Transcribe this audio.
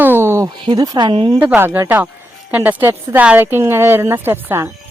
ഇത് ഫ്രണ്ട് ഭാഗം കേട്ടോ. കണ്ട സ്റ്റെപ്സ് താഴേക്ക് ഇങ്ങനെ വരുന്ന സ്റ്റെപ്സ് ആണ്.